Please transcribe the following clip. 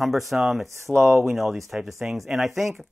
Cumbersome, it's slow, we know these types of things. And I think